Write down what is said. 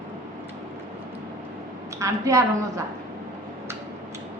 আড্ডি আরো মজা।